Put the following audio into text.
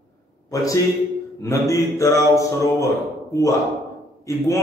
પછી નદી, તળાવ, સરોવર, કુવા એ ગૌણ.